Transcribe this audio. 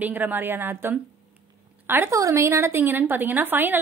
அப்படிங்கிற மாதிரியான அர்த்தம். அடுத்த ஒரு மெயினான திங் என்னன்னு பார்த்தீங்கன்னா, ஃபைனலாக.